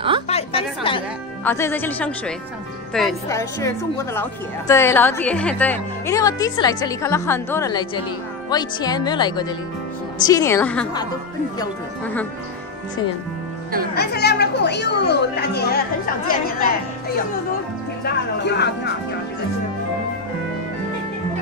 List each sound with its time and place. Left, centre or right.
0.3 s music: centre
2.9 s speech: centre
13.9 s speech: left
18.0 s speech: left